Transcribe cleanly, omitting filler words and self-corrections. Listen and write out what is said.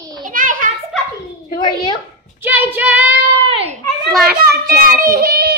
And I have the puppy. Who are you? JJ! Slash Jazzy.